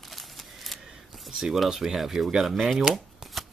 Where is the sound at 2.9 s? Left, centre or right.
Centre.